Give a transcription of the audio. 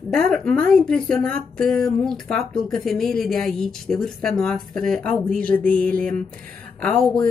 Dar m-a impresionat mult faptul că femeile de aici, de vârsta noastră, au grijă de ele, au